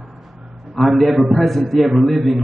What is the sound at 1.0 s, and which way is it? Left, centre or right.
A man's voice, centre.